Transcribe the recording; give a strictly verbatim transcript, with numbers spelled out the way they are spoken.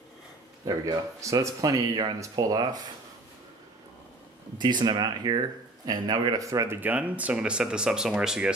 There we go. So that's plenty of yarn that's pulled off. Decent amount here. And now we gotta thread the gun. So I'm gonna set this up somewhere so you guys